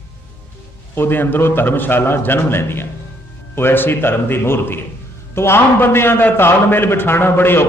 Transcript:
اوہدے اندروں دھرم شالا جنم لیندیاں۔ اوہ ایسی دھرم دی مورتی ہے۔ تو عام بندیاں دا تال میل بٹھانا بڑے۔